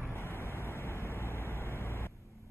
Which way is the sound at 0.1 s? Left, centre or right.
Left.